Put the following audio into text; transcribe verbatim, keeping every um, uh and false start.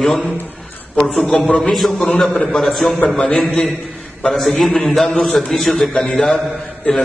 Unión por su compromiso con una preparación permanente para seguir brindando servicios de calidad en la